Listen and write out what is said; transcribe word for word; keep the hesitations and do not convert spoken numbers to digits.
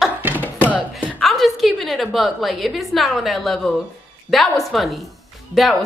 Fuck. I'm just keeping it a buck. Like, if it's not on that level, that was funny. That was.